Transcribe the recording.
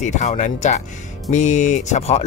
สีเทานั้นจะมีเฉพาะ